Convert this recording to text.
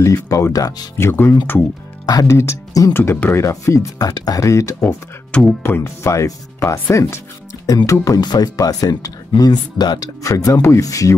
Leaf powder, you're going to add it into the broiler feeds at a rate of 2.5%. And 2.5% means that, for example, if you